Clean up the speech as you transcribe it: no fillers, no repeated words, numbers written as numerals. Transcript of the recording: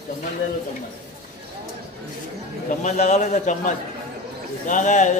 चम्मच ले लो, चम्मच चम्मच लगा लो इधर, चम्मच कहाँ गया?